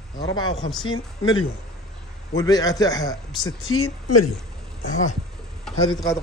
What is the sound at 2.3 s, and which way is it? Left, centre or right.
Speech, centre.